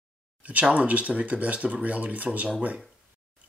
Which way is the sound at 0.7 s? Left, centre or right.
Right.